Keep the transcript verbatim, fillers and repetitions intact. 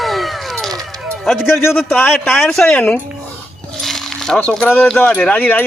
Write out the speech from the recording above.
અજગર જેવું તો ટાયર ટાયર છે એનું. હવે છોકરા તો જવા દે, રાજી રાજી.